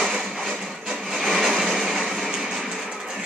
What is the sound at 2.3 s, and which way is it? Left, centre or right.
Music, centre.